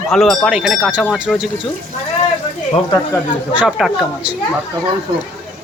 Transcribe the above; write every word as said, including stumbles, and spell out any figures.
ভালো ব্যাপার। এখানে কাঁচা মাছ রয়েছে কিছু। সব টাটকা জিনিস। সব টাটকা মাছ। টাটকা মাংস।